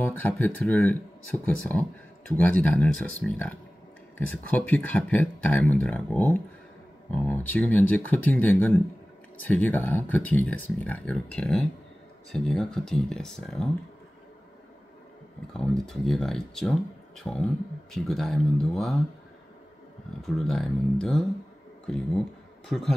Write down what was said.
카페트를 섞어서 두 가지 단을 썼습니다. 그래서 커피 카펫 다이아몬드라고 지금 현재 커팅된 건 3개가 커팅이 됐습니다. 이렇게 3개가 커팅이 됐어요. 가운데 2개가 있죠. 총 핑크 다이아몬드와 블루 다이아몬드 그리고 풀.